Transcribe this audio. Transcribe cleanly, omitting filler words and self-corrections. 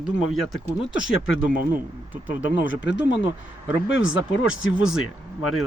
Думав я таку, ну то що я придумав, ну то давно вже придумано, робив з запорожців вози. Варили.